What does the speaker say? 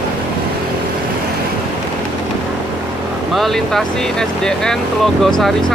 Melintasi SDN Tlogosari